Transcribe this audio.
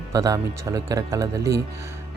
ಬಾದಾಮಿ ಚಾಲುಕ್ಯರ ಕಾಲದಲ್ಲಿ.